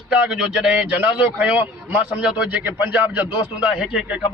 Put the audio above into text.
مشتاق جو جڏهن جنازو کنيو، مان سمجهان ٿو جيڪي پنجاب جا دوست هوندا هڪ هڪ خبر.